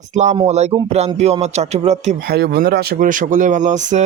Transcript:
আসসালামু আলাইকুম প্রাণপ্রিয় আমার চাকরি প্রার্থী ভাই ও বোনেরা, আশা করি সকলেই ভালো আছে।